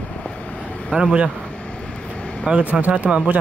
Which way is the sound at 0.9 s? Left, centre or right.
Right.